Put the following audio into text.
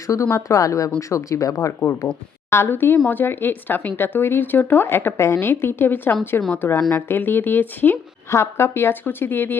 শুধুমাত্র আলু এবং সবজি ব্যবহার করব। আলু দিয়ে মজার এই স্টাফিংটা তৈরির জন্য একটা প্যানে 3 টেবিল চামচের মতো রান্নার তেল দিয়ে দিয়েছি। হাফ কাপ পেঁয়াজ কুচি দিয়ে।